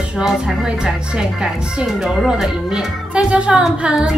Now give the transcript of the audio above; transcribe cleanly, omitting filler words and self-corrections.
时候才会展现感性柔弱的一面。再加上潘恩。